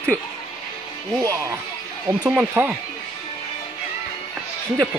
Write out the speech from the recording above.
우와, 엄청 많다. 신제품.